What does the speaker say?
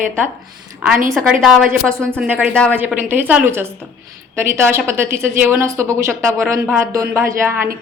येतात आणि सकाळी 10 वाजेपासून संध्याकाळी 10 वाजेपर्यंत हे चालूच असतं. तर इथं अशा पद्धतीचं जेवण असतं, बघू शकता, वरण भात, दोन भाज्या आणि.